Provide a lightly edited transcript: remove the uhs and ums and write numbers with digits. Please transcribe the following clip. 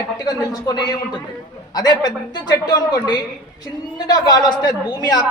గట్టిగా నిల్చుకొనే ఉంటుంది. అదే పెద్ద చెట్టు అనుకోండి, చిన్నగా గాలి వస్తే భూమి.